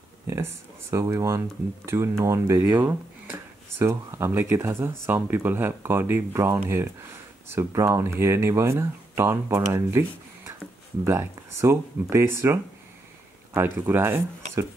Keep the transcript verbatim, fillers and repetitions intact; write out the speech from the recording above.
Yes, so we want two known variable. So हामीलाई के थाहा छ? Some people have curly brown hair. So brown hair नै भएन, turn permanently black. So base र हाइटको कुरा आयो। सो।